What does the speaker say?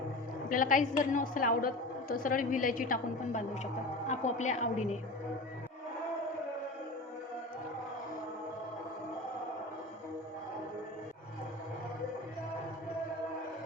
आपल्याला काहीच जर नसेल आवडत तर सरळ विलायची टाकून पण बांधू शकतात, आपोआपल्या आवडीने.